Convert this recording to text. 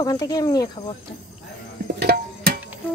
ওখান থেকে আমি নিয়ে খাবো একটা।